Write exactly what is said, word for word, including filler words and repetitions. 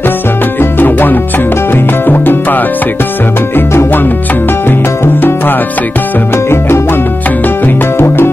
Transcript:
Seven, eight, and one, two, three, four, and five, six, seven, eight, and one, two, three, four, five, six, seven, eight, and one, two, three, four, and.